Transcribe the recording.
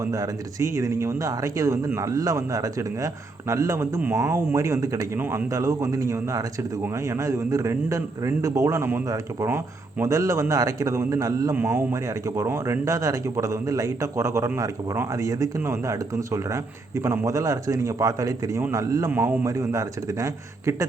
வந்து அரைஞ்சிருச்சு. இதை நீங்கள் வந்து அரைக்கிறது வந்து நல்லா வந்து அரைச்சிடுங்க. நல்லா வந்து மாவு மாதிரி வந்து கிடைக்கணும். அந்த அளவுக்கு வந்து நீங்கள் வந்து அரைச்சி எடுத்துக்கோங்க. ஏன்னா இது வந்து ரெண்டு பவுலாக நம்ம வந்து அரைக்க போகிறோம். முதல்ல வந்து அரைக்கிறது வந்து நல்ல மாவு மாதிரி அரைக்க போகிறோம். ரெண்டாவது அரைக்க போகிறது வந்து லைட்டாக குறை குறைன்னு அரைக்க போகிறோம். அது எதுக்குன்னு வந்து அடுத்துன்னு சொல்கிறேன். இப்போ நான் முதல்ல அரைச்சதை நீங்கள் பார்த்தாலே தெரியும், நல்ல மாவு மாதிரி வந்து அரைச்சி எடுத்துட்டேன். கிட்ட.